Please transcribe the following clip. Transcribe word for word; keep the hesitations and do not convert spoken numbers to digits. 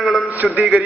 ശുദ്ധീകരിക്കും.